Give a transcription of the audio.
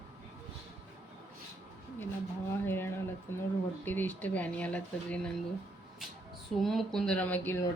ಎಲ್ಲ ಭಾಳ ಹೈರಾಣ ಆಲತ್ತದ ನೋಡ್ರಿ. ಹೊಟ್ಟಿರಿ ಇಷ್ಟು ಬ್ಯಾನಿ ಆಲತ್ತದ್ರಿ ನಂದು. ಸುಮ್ಮ ಕುಂದ್ರ ನಮಗಿಲ್ಲ ನೋಡ್ರಿ.